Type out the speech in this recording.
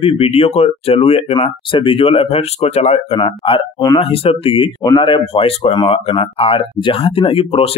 Video को चालूयेद कना से विजुअल इफेक्ट्स को चलावेद कना और ओना हिसाब तेगे ओनारे वॉइस को एमावाग कना। और जहां तिनाग गे।